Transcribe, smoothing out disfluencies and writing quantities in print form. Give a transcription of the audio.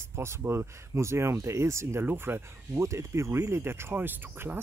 Possible museum there is in the Louvre, would it be really the choice to class?